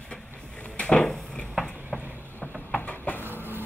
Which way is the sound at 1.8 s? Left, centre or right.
Right.